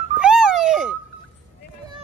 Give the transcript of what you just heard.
Period.